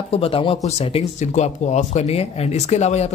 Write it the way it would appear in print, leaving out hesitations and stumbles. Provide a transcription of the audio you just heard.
आपको बताऊंगा कुछ सेटिंग्स जिनको आपको ऑफ करनी है। एंड इसके अलावा यहाँ पे।